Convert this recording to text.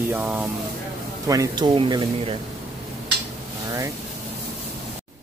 22 millimeter. All right.